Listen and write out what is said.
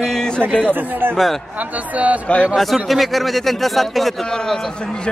बर, सुट्टी मेकर म्हणजे त्यांचा साथ कशी येतो?